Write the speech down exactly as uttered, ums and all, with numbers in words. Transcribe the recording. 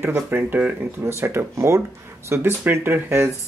Enter the printer into the setup mode. So this printer has